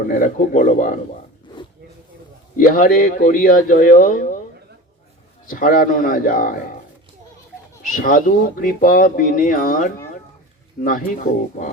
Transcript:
এরা খুব বলবান। ইহারে করিয়া জয় ছাড়ানো না যায়, সাধু কৃপা বিনে আর নাহি উপায়।